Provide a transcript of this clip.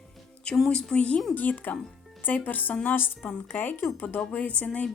Чомусь моїм діткам цей персонаж з панкейків подобається найбільше.